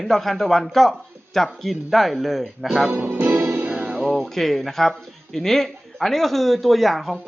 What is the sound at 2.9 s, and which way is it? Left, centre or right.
Music, right.